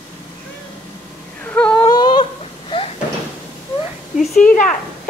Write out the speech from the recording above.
Oh. You see that?